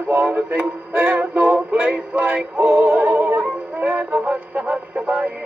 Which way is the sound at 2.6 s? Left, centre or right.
Right.